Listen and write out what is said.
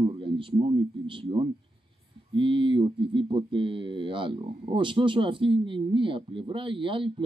Οργανισμών, υπηρεσιών ή οτιδήποτε άλλο. Ωστόσο, αυτή είναι η μία πλευρά. Η άλλη πλευρά